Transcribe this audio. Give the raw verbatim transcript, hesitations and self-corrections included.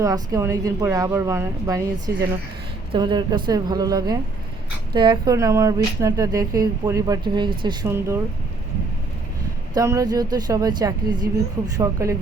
আজকে অনেকদিন পরে আবার বানিয়েছি যেন তোমাদের কাছে ভালো লাগে। তো এখন আমার বিছনাটা দেখে পরিপাটি হয়ে গেছে সুন্দর। তো আমরা যেহেতু সবাই চাকরিজীবী, খুব সকালে।